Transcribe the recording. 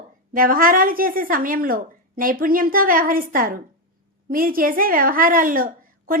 వ్యవహారాలు చేసే సమయంలో నైపుణ్యంతో వ్యవహరిస్తారు. మీరు చేసే వ్యవహారాల్లో కొన్ని